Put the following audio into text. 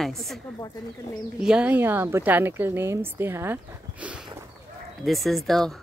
Nice. Botanical name. Yeah, botanical names they have. This is the